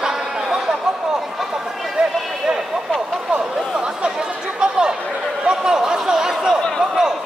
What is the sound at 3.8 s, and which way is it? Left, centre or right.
Chatter, right.